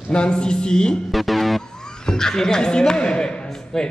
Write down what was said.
Non-CC. C kan? CC9. Wait.